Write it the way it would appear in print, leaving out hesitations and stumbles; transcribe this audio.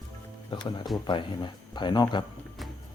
ลักษณะทั่วไปเห็นไหมภายนอกครับ